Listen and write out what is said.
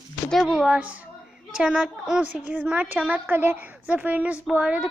Bir de bu var. 18 Mart Çanakkale zaferiniz bu arada.